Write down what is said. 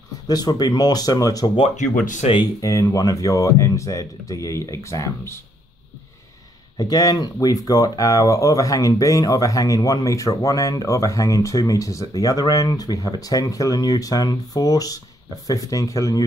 This would be more similar to what you would see in one of your NZDE exams. Again, we've got our overhanging beam, overhanging 1 meter at one end, overhanging 2 meters at the other end. We have a 10 kilonewton force, a 15 kN